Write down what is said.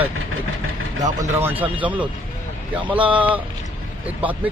एक 10-15 माणसं आम्ही जमलो की आम्हाला एक बातमी.